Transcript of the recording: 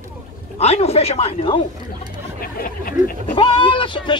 Ai, não fecha mais não. Fala, fecha.